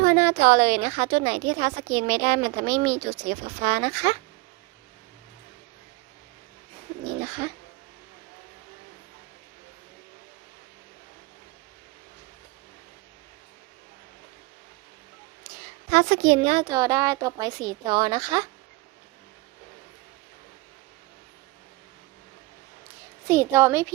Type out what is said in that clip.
ทั่วหน้าจอเลยนะคะ จุดไหนที่ touch screen ไม่ได้มันจะไม่มีจุดสีฟ้าๆนะคะ นี่นะคะ touch screen หน้าจอได้ต่อไปสีจอนะคะ สีจอไม่